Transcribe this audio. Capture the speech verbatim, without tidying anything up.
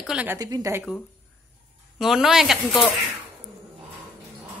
Iku lek gak dipindah iku. Ngono engket engko.